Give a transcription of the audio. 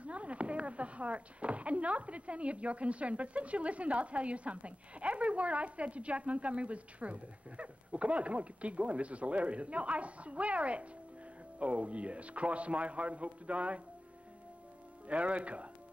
Not an affair of the heart. And not that it's any of your concern, but since you listened, I'll tell you something. Every word I said to Jack Montgomery was true. Well, come on, come on, keep going. This is hilarious. No, I swear it. Oh, yes. Cross my heart and hope to die. Erica.